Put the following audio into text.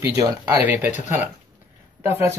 Pigeon a revenit pe acest canal. Da, fraților.